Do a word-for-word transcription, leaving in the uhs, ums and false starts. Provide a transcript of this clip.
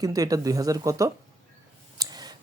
কিন্তু এটা দুই হাজার কত?